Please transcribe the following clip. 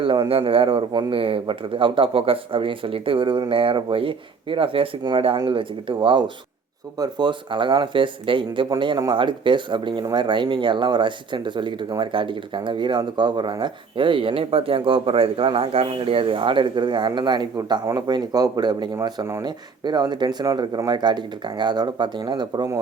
வந்து அந்த வேறு ஒரு பொண்ணு பட்டுருது, out of focus அப்படின்னு சொல்லிட்டு விறுவிறு நேராக போய் வீரா ஃபேஸுக்கு முன்னாடி ஆங்கிள் வச்சுக்கிட்டு wow super force, அழகான ஃபேஸ், டேய் இந்த பொண்ணையே நம்ம ஆடுக்கு ஃபேஸ் அப்படிங்கிற மாதிரி ரைமிங் எல்லாம் ஒரு அசிஸ்டண்ட்டு சொல்லிக்கிட்டு இருக்க மாதிரி காட்டிக்கிட்டு இருக்காங்க. வீரா வந்து கோவப்படுறாங்க. ஏய் என்னை பார்த்து ஏன் கோவப்படுற, இதுக்கெல்லாம் நான் காரணம் கிடையாது, ஆடு எடுக்கிறதுக்கு அண்ணன் தான் அனுப்பி விட்டான், அவனை போய் நீ கோவப்படு அப்படிங்கிற மாதிரி சொன்னோடனே வீரா வந்து டென்ஷனோடு இருக்கிற மாதிரி காட்டிக்கிட்டு இருக்காங்க. அதோட பார்த்தீங்கன்னா இந்த ப்ரோமோ.